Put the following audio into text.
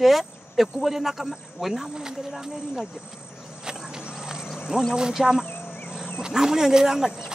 Ekkubo lye nakama we naamulengereranga eri ng'ajja. Noonya wenkyama. We naamulengereranga.